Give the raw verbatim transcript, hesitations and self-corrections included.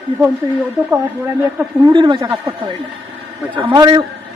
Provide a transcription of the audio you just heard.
জীবন তো এই অধ্যক্ষ হওয়ার পরে আমি একটা কোনোদিন মাঝে কাজ করতে পারি না। আমার এই।